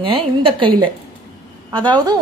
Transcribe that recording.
இந்த கையில், அதாவது.